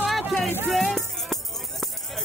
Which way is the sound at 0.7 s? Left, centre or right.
Centre.